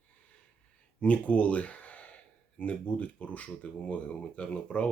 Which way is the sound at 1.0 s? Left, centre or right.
Left.